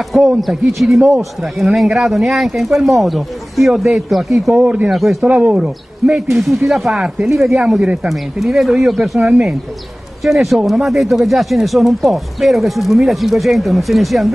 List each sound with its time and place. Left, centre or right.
0.1 s speech: centre
4.6 s speech: centre
4.8 s speech: centre
5.3 s speech: right
5.6 s speech: centre